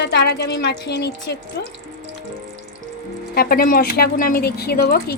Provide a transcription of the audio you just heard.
তার আগে আমি মাখিয়ে নিচ্ছি একটু, তারপরে মশলাগুলো আমি দেখিয়ে দেবো কী।